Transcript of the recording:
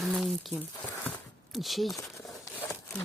Гарненькі. І ще й.